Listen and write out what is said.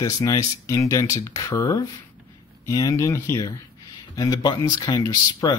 This nice indented curve and in here, and the buttons kind of spread.